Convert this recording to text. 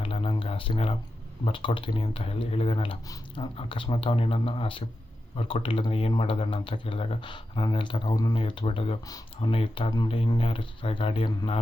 ನಂಗೆ ಆಸ್ತಿನೆಲ್ಲ ಬರ್ಕೊಡ್ತೀನಿ ಅಂತ ಹೇಳಿದಾನಲ್ಲ, ಅಕಸ್ಮಾತ್ ಅವ್ನು ಏನಾನ ಆಸ್ತಿ ಬರ್ಕೊಟ್ಟಿಲ್ಲ ಅಂದರೆ ಏನು ಮಾಡೋದಣ್ಣ ಅಂತ ಕೇಳಿದಾಗ ನಾನು ಹೇಳ್ತಾನೆ, ಅವನನ್ನು ಎತ್ಬಿಡೋದು, ಅವನ್ನ ಎತ್ತಾದಮೇಲೆ ಇನ್ಯಾರು ಇರ್ತಾರೆ ಗಾರ್ಡಿಯನ್?